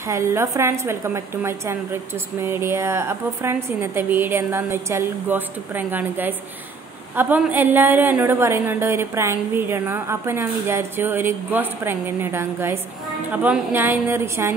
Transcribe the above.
Hello friends, welcome back to my channel Richu's Media. അപ്പോൾ friends, ഇന്നത്തെ video എന്താണെന്ന് വെച്ചാൽ ഗോസ്റ്റ് പ്രാങ്കാണ് ഗൈസ്. അപ്പം എല്ലാവരും എന്നോട് പറയുന്നുണ്ട് ഒരു പ്രാങ്ക് വീഡിയോ ആണ്. അപ്പം ഞാൻ വിചാരിച്ചു ഒരു ഗോസ്റ്റ് പ്രാങ്ക് തന്നെ ഇടാം ഗൈസ്. അപ്പം ഞാൻ ഇന്ന് റിഷാൻ.